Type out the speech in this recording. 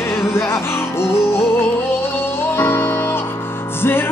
Oh, there.